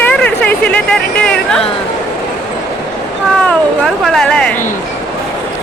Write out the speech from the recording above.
വേറൊരു സൈസിലെ തരണ്ടി വരുന്നു. അത് കൊള്ളാം അല്ലേ?